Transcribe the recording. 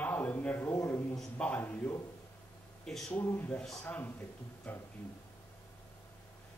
Un errore, uno sbaglio è solo un versante tutt'al più.